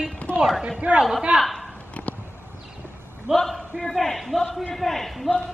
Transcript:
4. Good girl. Look up. Look for your fence. Look for your fence. Look.